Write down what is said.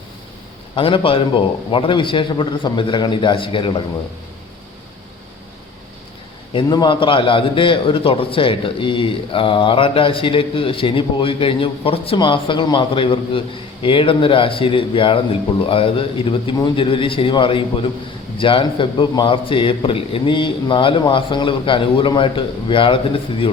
അങ്ങനെ പകരുമ്പോൾ വളരെ വിശേഷപ്പെട്ടൊരു സമയത്തിലേക്കാണ് ഈ രാശിക്കാർ കിടക്കുന്നത്. എന്ന് മാത്രമല്ല, അതിന്റെ ഒരു തുടർച്ചയായിട്ട് ഈ ആറാം രാശിയിലേക്ക് ശനി പോയി കഴിഞ്ഞ് കുറച്ച് മാസങ്ങൾ മാത്രമേ ഇവർക്ക് ഏഴെന്ന രാശിയിൽ വ്യാഴം നിൽപ്പുള്ളൂ. അതായത് 23 ജനുവരി ശനി മാറിയെങ്കിൽ പോലും ജാൻ, Feb, March, April എന്നീ 4 മാസങ്ങൾ ഇവർക്ക് അനുകൂലമായിട്ട് വ്യാഴത്തിന്റെ സ്ഥിതിയുള്ളൂ.